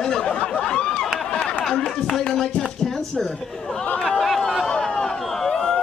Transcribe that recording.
I'm just afraid I might catch cancer.